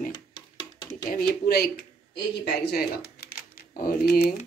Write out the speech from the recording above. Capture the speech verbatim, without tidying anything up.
ठीक है, ये पूरा एक एक ही पैक जाएगा। और ये।